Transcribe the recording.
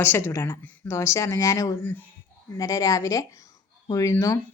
ചുടണം. ദോശ പറഞ്ഞാൽ ഞാൻ ഇന്നലെ രാവിലെ ഉഴുന്നും.